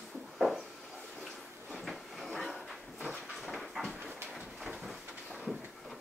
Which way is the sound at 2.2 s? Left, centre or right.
Centre.